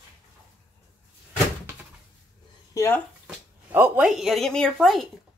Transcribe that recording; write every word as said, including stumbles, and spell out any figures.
Yeah? Oh, wait, you gotta get me your plate.